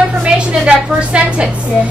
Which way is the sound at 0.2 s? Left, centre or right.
Centre.